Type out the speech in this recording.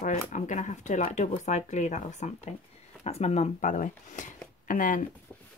So I'm going to have to like double side glue that or something. That's my mum, by the way. And then